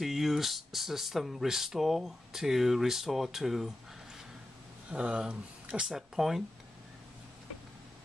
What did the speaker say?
To use system restore to restore to a set point.